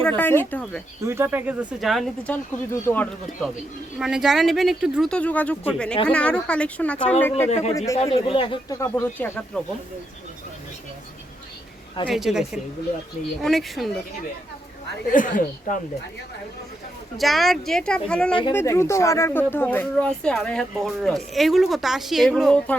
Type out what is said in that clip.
পুরোটাই নিতে হবে। দুইটা প্যাকেজ আছে, যারা নিতে চান খুবই দ্রুত অর্ডার করতে হবে। মানে যারা নেবেন একটু দ্রুত যোগাযোগ করবেন। এখানে আরো কালেকশন আছে, আমরা একটা একটা করে দেখে নেব। এগুলো এক একটা কাপড় হচ্ছে এক এক রকম। আচ্ছা ঠিক আছে, এগুলো আপনি অনেক সুন্দর। টান দেন। যার যেটা ভালো লাগবে দ্রুত অর্ডার করতে হবে। বহরেরও আছে, 2.5 হাত বহরেরও আছে। এগুলো কত? 80। এগুলো।